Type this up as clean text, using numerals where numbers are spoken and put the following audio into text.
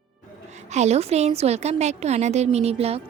Hello friends, welcome back to another mini blog.